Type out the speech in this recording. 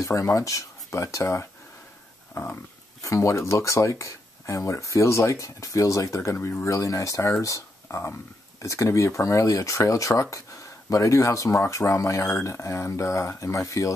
Very much, but from what it looks like and what it feels like they're going to be really nice tires. It's going to be primarily a trail truck, but I do have some rocks around my yard and in my field.